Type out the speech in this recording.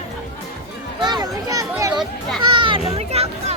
พ่อหนูไม่ชอบรถพ่อหนูไม่ชอบ